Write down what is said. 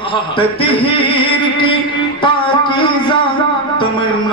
तत्हीर की पाकीज़ा तमन्ना।